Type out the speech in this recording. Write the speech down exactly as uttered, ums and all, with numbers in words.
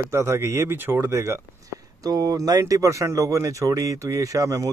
लगता था कि ये भी छोड़ देगा, तो नब्बे परसेंट लोगों ने छोड़ी। तो ये शाह महमूद।